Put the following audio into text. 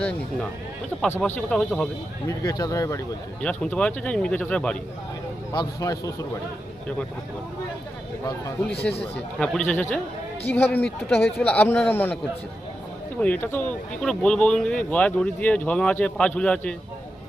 যায়নি? না, হয়তো পাশাপাশি কোথাও হয়তো হবে। মির্গে চাঁদরায় বাড়ি বলছে। যেটা শুনতে পাওয়া যাচ্ছে যে মৃগের চাতরায় বাড়ি। পাঁচ সময় শ্বশুর বাড়ি। এরকম একটা হতে পারে। পুলিশ এসেছে? হ্যাঁ, পুলিশ এসেছে। কিভাবে মৃত্যুটা হয়েছে বলে আপনারা মনে করছেন? দেখুন, এটা তো কী করে বলবো বলুন দেখি, গলায় দড়ি দিয়ে ঝোলানো আছে, পা ঝুলে আছে।